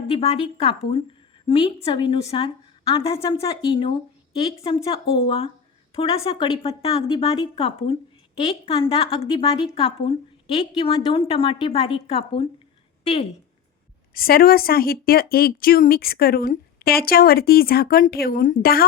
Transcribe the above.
अगदी बारीक कापून, मीठ चवीनुसार, अर्धा चमचा इनो, 1 चमचा ओवा, थोडासा कढीपत्ता अगदी बारीक कापून, एक कांदा अगदी बारीक कापून, 1 किंवा 2 टमाटे बारीक कापून, तेल. सर्व साहित्य एकजीव मिक्स करून त्याच्यावरती झाकण ठेवून 10.